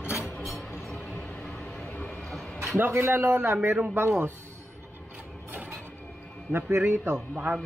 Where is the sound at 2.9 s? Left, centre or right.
Right.